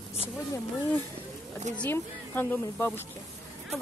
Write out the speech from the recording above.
Сегодня мы отдадим рандомной бабушке.